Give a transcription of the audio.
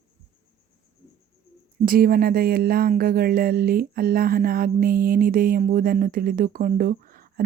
ಜೀವನದ ಎಲ್ಲಾ ಅಂಗಗಳಲ್ಲಿ ಅಲ್ಲಾಹನ ಆಜ್ಞೆ ಏನಿದೆ ಎಂಬುದನ್ನು ತಿಳಿದುಕೊಂಡು.